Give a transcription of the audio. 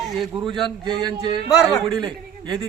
हे गुरुजन जे यांचे आई वडील आहे हे.